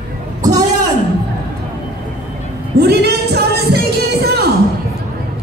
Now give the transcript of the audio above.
과연 우리는 전 세계에서.